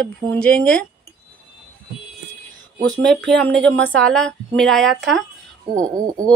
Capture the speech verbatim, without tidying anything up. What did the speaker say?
भूंजेंगे। उसमें फिर हमने जो मसाला मिलाया था वो, वो।